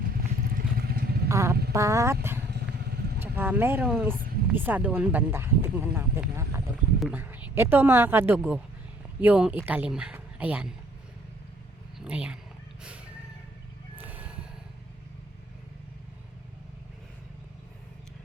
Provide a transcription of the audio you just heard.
Apat. Tsaka merong isa doon banda. Tignan natin mga kadugo. Ito mga kadugo, yung ikalima. Ayan. Ayan.